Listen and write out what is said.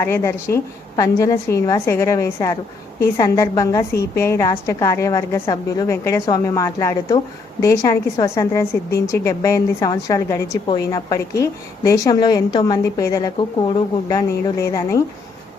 కార్యదర్శి పంజల శ్రీనివాస్ ఎగురవేశారు. ఈ సందర్భంగా సిపిఐ రాష్ట్ర కార్యవర్గ సభ్యులు వెంకటస్వామి మాట్లాడుతూ దేశానికి స్వతంత్రం సిద్ధించి 78 సంవత్సరాలు గడిచిపోయినప్పటికీ దేశంలో ఎంతో మంది పేదలకు కూడు గుడ్డ నీడు లేదని.